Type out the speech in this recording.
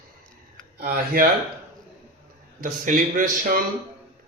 Here the celebration.